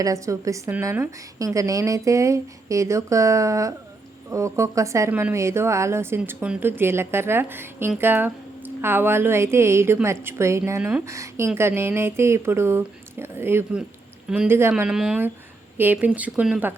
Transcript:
ఇక్కడ చూపిస్తున్నాను. ఇంకా నేనైతే ఏదో ఒక్కొక్కసారి మనం ఏదో ఆలోచించుకుంటూ జీలకర్ర ఇంకా ఆవాలు అయితే వేయడం మర్చిపోయినాను. ఇంకా నేనైతే ఇప్పుడు ముందుగా మనము వేపించుకున్న.